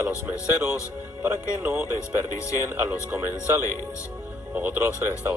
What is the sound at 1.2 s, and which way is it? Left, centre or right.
Speech, right.